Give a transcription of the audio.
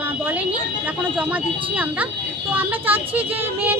বলেনি, এখনও জমা দিচ্ছি আমরা। তো আমরা চাচ্ছি যে মেন।